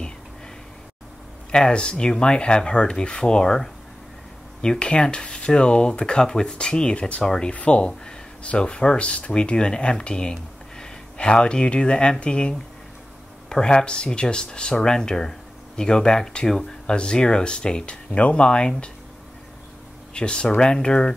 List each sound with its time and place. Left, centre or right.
1.5 s speech: centre
20.2 s speech: centre